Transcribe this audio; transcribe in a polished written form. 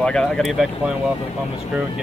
I got to get back to playing well for the Columbus Crew and get